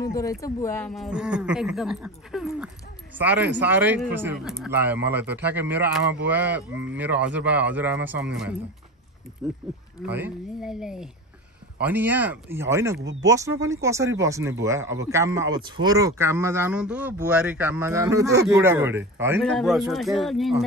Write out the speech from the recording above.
हुँदो रहेछ बुवा आमाहरू एकदम। साह्रै साह्रै खुसी लाग्यो मलाई त। ठ्याक्कै मेरो आमा बुवा, मेरो हजुरबा हजुरआमा सम्झेँ मैले त है। होइन यहाँ होइन बस्न पनि कसरी बस्ने बुवा? अब काममा, अब छोरो काममा जानु त, बुहारी काममा जानु त, बुढाबुढी होइन।